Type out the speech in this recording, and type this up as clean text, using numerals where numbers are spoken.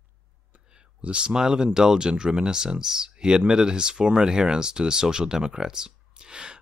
With a smile of indulgent reminiscence, he admitted his former adherence to the Social Democrats.